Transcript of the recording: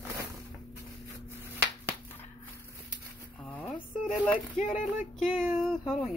Oh, so they look cute. They look cute. Hold on,